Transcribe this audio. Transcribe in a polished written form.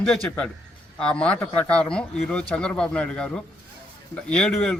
ముందే చెప్పాడు. ఆ మాట ప్రకారము ఈరోజు చంద్రబాబు నాయుడు గారు 7,000.